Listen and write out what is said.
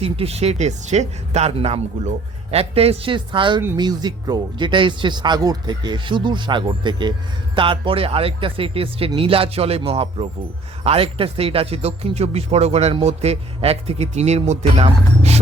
তিনটে সেট এসছে, তার নামগুলো। একটা এসছে সায়ন মিউজিক প্রো, যেটা এসছে সাগর থেকে, সুদূর সাগর থেকে। তারপরে আরেকটা সেট এসছে নীলাচলে মহাপ্রভু। আরেকটা সেট আছে দক্ষিণ 24 পরগনার মধ্যে 1 থেকে 3-এর মধ্যে নাম।